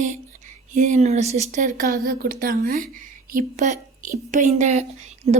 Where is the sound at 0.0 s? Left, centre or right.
Right.